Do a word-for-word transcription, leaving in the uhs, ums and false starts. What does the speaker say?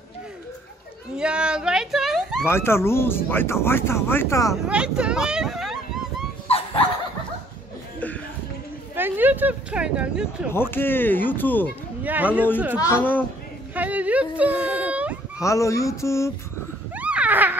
Ja, weiter. Weiter, los, weiter, weiter, weiter. Weiter, weiter. Mein YouTube-Kanal, YouTube. Okay, YouTube. Ja, YouTube. Hallo YouTube Kanal. Hallo YouTube. Hallo YouTube.